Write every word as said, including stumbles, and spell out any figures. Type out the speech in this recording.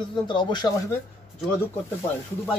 তারা অবশ্যই আমার সাথে যোগাযোগ করতে পারেন। শুধু।